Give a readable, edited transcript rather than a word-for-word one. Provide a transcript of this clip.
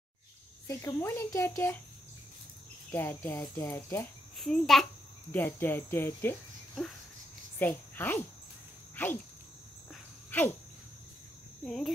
Say good morning, Dada. Da da da da. Da da da da. Say hi. Hi. Hi.